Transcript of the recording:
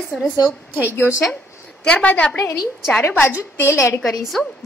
સરસ એવો થઈ ગયો છે. ત્યારબાદ આપણે એની ચારે બાજુ તેલ એડ કરીશું.